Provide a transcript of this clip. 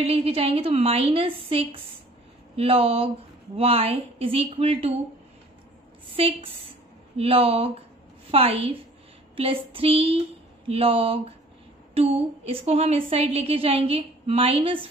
लेके जाएंगे तो -6 log y is equal to 6 log 5 plus 3 log 2। इसको हम इस साइड लेके जाएंगे, -4।